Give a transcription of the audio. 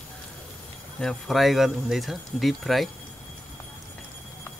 यहाँ फ्राई हुँदैछ, deep fry.